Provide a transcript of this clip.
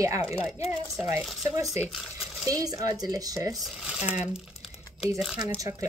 It out, you're like, yeah, it's all right. So we'll see. These are delicious. These are panna chocolate.